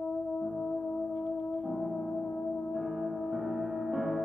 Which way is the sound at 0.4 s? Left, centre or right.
Centre.